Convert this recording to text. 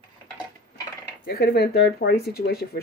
There could have been a third party situation for